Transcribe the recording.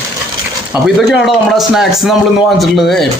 അപ്പൊ ഇതൊക്കെയാണ് നമ്മുടെ സ്നാക്സ് നമ്മൾ ഇന്ന് വാങ്ങിച്ചിട്ടുള്ളത്.